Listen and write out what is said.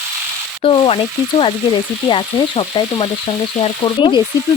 তো অনেক কিছু আজকে রেসিপি আছে, সবটাই তোমাদের সঙ্গে শেয়ার করব। এই রেসিপি।